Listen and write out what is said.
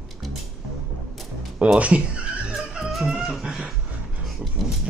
Well,